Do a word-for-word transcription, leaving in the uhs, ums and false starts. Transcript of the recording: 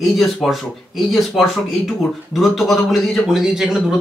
এই যে স্পর্শক, এই যে স্পর্শক এইটুকুর দূরত্ব কত বলে দিয়েছে? বলে দিয়েছে এখানে দূরত্ব।